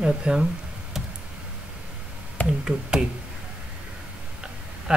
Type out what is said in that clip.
Fm into T.